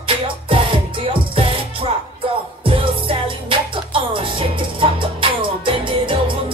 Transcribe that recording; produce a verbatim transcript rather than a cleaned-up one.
Do your thing, do your thing, drop, go. Little Sally Walker, uh, shake it proper, uh, bend it over.